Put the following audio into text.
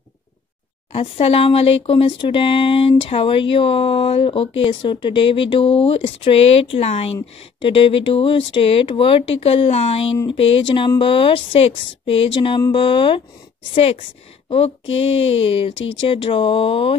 Assalamu alaikum student, how are you all? Okay, so today we do straight line. Today we do straight vertical line. Page number 6. Page number 6. Okay, teacher draw.